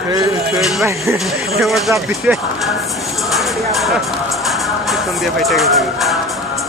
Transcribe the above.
সোহেল ভাই কেমন চাপ দিছে, পিছন দিয়ে ফাইটে গেছে।